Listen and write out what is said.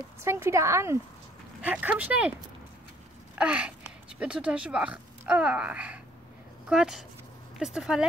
Es fängt wieder an. Komm schnell. Ich bin total schwach. Gott, bist du verletzt?